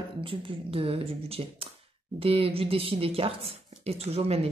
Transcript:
Du budget, du défi des cartes, et toujours bien.